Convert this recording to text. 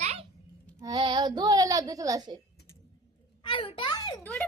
হ্যাঁ, দৌড়ে লাগতে চলে আসে। আর ওটা দৌড়ে।